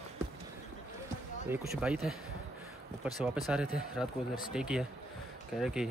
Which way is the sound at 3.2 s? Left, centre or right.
Centre.